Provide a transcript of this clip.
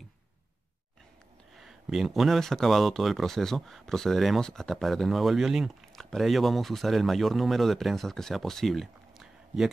Bien, una vez acabado todo el proceso, procederemos a tapar de nuevo el violín. Para ello vamos a usar el mayor número de prensas que sea posible, ya que